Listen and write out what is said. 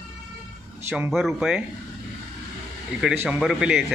100 रुपये, इकडे 100 रुपये लिहायचं.